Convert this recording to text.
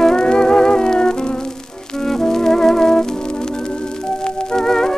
(no speech)